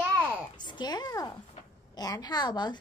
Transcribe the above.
Scale. And how about